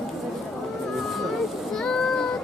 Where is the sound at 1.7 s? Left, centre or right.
Centre.